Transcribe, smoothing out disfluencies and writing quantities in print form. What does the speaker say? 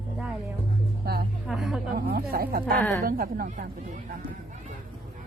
จะได้แล้ว ค่ะ ค่ะ อ๋อสายค่ะตามไปเบิ้งค่ะพี่น้องตามไปดูตามไปดู